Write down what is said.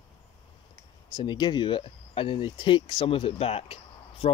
So they give you it, and then they take some of it back from.